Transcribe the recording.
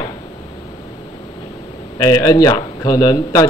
哎，恩雅，可能大。